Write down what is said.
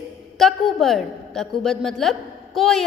Cuckoo bird. Cuckoo bird मतलब कोयल।